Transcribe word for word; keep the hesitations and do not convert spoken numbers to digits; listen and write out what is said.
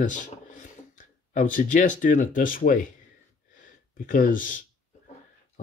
This, I would suggest doing it this way, because